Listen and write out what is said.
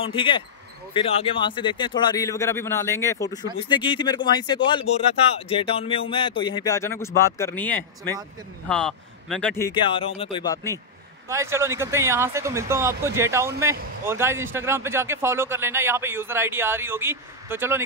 ठीक है, फिर आगे वहाँ से देखते हैं, थोड़ा रील वगैरह भी बना लेंगे, फोटोशूट। उसने की थी मेरे को वहीं से कॉल, बोल रहा था जे टाउन में हूँ मैं, तो यहीं पे आ जाना, कुछ बात करनी है। अच्छा, बात करनी है। हाँ, मैं कहा ठीक है आ रहा हूँ मैं, कोई बात नहीं। गाइस चलो निकलते हैं यहाँ से, तो मिलता हूँ आपको जे टाउन में। और गाइस इंस्टाग्राम पे जाके फॉलो कर लेना, यहाँ पे यूजर आईडी आ रही होगी। तो चलो।